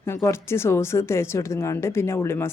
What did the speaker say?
കുറച്ച് സോസ് തേച്ച് കൊടുത്തുങ്ങാണ്ട് പിന്നെ ഉള്ളി.